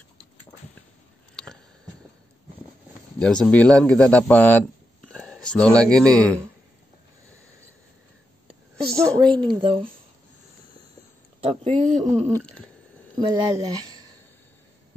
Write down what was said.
Jam 9 kita dapat snow lagi nih. It's not raining though. Tapi meleleh.